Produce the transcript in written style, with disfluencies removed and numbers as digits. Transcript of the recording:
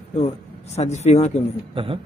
Yo, sa diferan ke men.